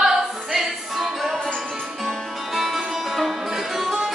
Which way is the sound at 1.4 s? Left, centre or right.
Centre.